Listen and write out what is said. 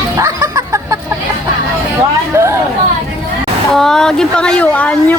Oh, ginpangayuan nyo.